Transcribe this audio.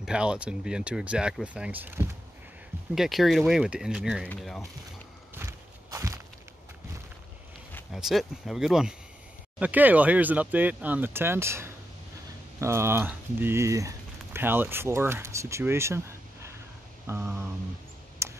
Pallets and being too exact with things. You can get carried away with the engineering, you know. That's it. Have a good one. Okay, well, here's an update on the tent. The pallet floor situation.